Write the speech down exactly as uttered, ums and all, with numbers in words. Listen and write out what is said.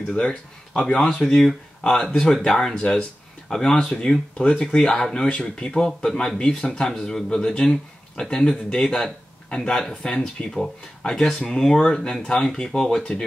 The lyrics. I'll be honest with you, uh, this is what Darren says. I'll be honest with you, politically I have no issue with people, but my beef sometimes is with religion. At the end of the day, that and that offends people. I guess more than telling people what to do.